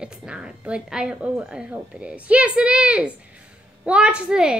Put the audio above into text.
It's not, but I hope it is. Yes, it is! Watch this!